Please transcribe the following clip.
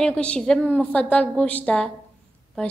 Got şîvê min mufedel goşt e.